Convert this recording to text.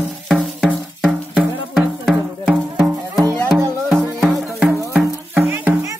एगो लिया चलो, सुइया चलो।